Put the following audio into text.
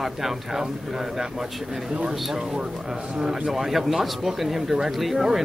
Downtown that much anymore. So, no, I have not spoken to him directly or.